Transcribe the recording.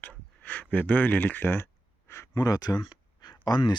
Ve böylelikle Murat'ın annesi.